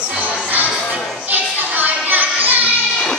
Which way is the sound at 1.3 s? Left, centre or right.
Right.